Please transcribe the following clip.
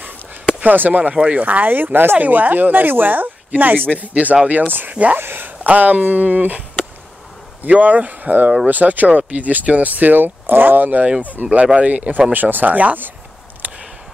Hello, Simona, how are you? Hi. very Nice to meet you. Nice Very well. Nice to be with this audience. Yeah. You are a researcher or PhD student still on library information science. Yeah.